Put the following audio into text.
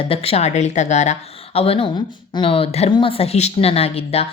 ದಕ್ಷ ಆಡಳಿತಗಾರ. ಅವನು ಧರ್ಮ ಸಹಿಷ್ಣುನಾಗಿದ್ದ.